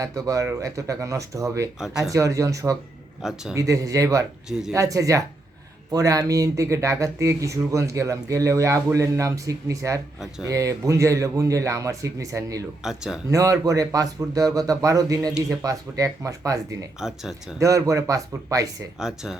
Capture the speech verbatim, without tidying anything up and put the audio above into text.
এতবার এত টাকা নষ্ট হবে। আচ্ছা। আচ্ছা, অর্জন শখ আচ্ছা বিদেশে যাইবার। জি জি। আচ্ছা যা। পরে আমি এন থেকে ঢাকার থেকে কিশোরগঞ্জ গেলাম, গেলে ওই আবুলের নাম সিগনেচার আচ্ছা। এ বুঞ্জাইলো বুঞ্জাইলো আমার সিগনেচার নিল। আচ্ছা। নেওয়ার পরে পাসপোর্ট দেওয়ার কথা বারো দিনে দিছে পাসপোর্ট এক মাস পাঁচ দিনে। আচ্ছা আচ্ছা। দেওয়ার পরে পাসপোর্ট পাইছে। আচ্ছা।